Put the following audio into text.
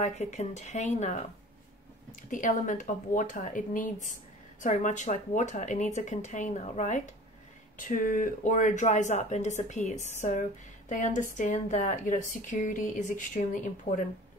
Like a container, the element of water, it needs, sorry, much like water, it needs a container, right? Or it dries up and disappears. So they understand that, you know, security is extremely important.